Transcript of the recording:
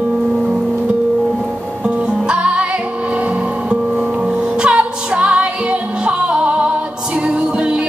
I'm trying hard to believe.